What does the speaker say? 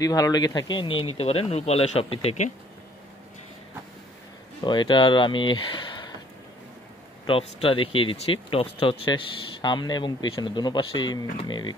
যদি ভালো লেগে থাকে নিয়ে নিতে পারেন রূপালয় শপটি থেকে। তো এটার আমি টপসটা দেখিয়ে দিচ্ছি। টপসটা হচ্ছে সামনে এবং পেছনে দুটো পাশেই মেবি।